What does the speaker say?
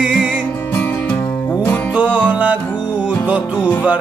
Που το λαγούτο του.